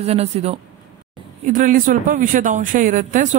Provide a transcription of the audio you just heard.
ಇದು. ಇದರಲ್ಲಿ ಸ್ವಲ್ಪ ವಿಷದ ಅಂಶ ಇರುತ್ತೆ.